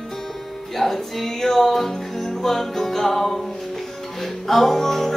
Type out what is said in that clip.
อยากจะย้อนคืนวันเก่าๆ เอา